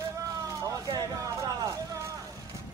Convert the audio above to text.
Oke, bravo.